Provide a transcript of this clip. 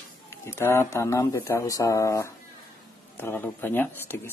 Kita tanam tidak usah terlalu banyak, sedikit.